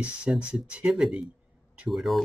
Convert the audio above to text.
Sensitivity to it, or